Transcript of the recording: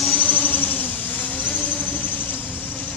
(no speech)